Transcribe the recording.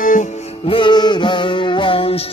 Little ones.